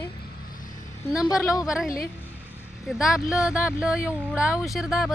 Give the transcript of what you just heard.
नंबरला उभा राहिली, ते दाबलं दाबलं, एवढा उशीर दाबत.